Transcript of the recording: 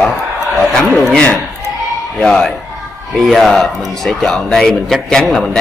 Đỏ thắm luôn nha. Rồi bây giờ mình sẽ chọn đây, mình chắc chắn là mình.